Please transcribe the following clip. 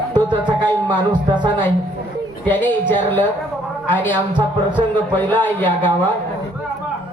तो तसा काही माणूस तसा नाही. त्याने विचारलं आणि आमचा प्रसंग पहिला या गावात.